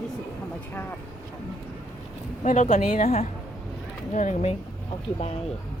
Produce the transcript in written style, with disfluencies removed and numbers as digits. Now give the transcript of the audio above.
ที่สีธรรมชาติค่ะ ไม่ลดกว่านี้นะคะ ก็ไม่ เอากี่ใบ?